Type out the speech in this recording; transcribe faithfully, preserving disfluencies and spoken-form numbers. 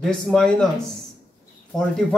This minus forty five.